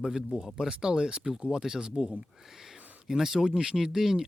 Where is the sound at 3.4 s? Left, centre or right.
Centre.